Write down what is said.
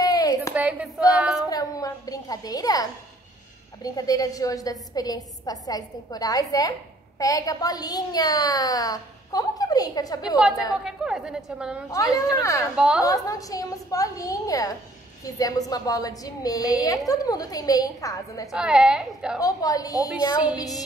Tudo bem, pessoal? Vamos para uma brincadeira? A brincadeira de hoje das experiências espaciais e temporais é Pega a Bolinha! Como que brinca, tia Bruna? E pode ser qualquer coisa, né, tia Amanda? Não tinha, Olha lá, não tinha bola? Nós não tínhamos bolinha. Fizemos uma bola de meia. Todo mundo tem meia em casa, né, tia Bruna? É, então. Ou bolinha, ou bichinho.